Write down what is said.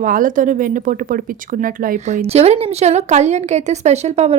వాళ్ళతోనూ వెన్నుపోటు పొడిపించుకున్నట్లు అయిపోయింది. చివరి నిమిషంలో కళ్యాణ్కి అయితే స్పెషల్ పవర్.